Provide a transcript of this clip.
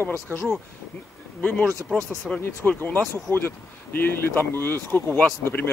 Вам расскажу. Вы можете просто сравнить, сколько у нас уходит, или там сколько у вас, например.